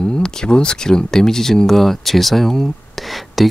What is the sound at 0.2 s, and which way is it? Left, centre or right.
Speech, centre.